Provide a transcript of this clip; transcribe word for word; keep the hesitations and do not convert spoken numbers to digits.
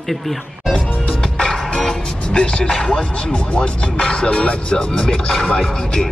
E via. This is one two one two Selecta mixed by D J.